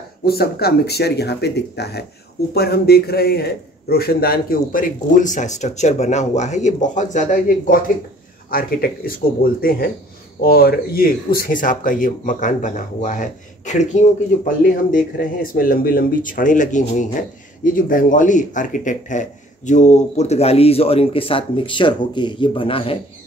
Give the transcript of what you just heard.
वो सबका मिक्सचर यहाँ पे दिखता है। ऊपर हम देख रहे हैं रोशनदान के ऊपर एक गोल सा स्ट्रक्चर बना हुआ है। ये बहुत ज़्यादा, ये गॉथिक आर्किटेक्ट इसको बोलते हैं और ये उस हिसाब का ये मकान बना हुआ है। खिड़कियों के जो पल्ले हम देख रहे हैं इसमें लंबी लंबी छड़ें लगी हुई हैं। ये जो बंगाली आर्किटेक्ट है, जो पुर्तगालीज और इनके साथ मिक्सचर होके ये बना है।